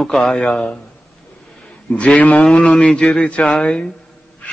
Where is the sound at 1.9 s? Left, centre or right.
Left.